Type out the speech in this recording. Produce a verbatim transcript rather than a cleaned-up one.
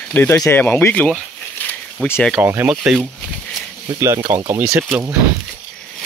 Đi tới xe mà không biết luôn á, không biết xe còn hay mất tiêu, biết lên còn cọng dây xích luôn.